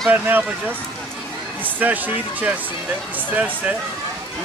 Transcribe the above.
Sefer ne yapacağız? İster şehir içerisinde, isterse